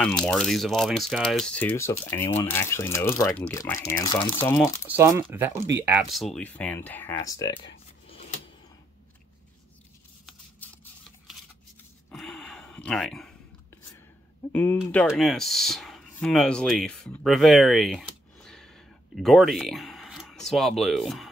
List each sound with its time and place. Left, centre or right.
0.0 s speech: centre
4.6 s speech: centre
8.1 s a sound: centre
10.2 s a sound: centre
12.1 s gasp: centre
14.5 s speech: centre